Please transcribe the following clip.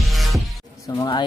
So mga